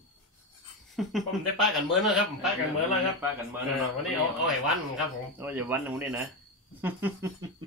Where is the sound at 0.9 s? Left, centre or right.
Centre.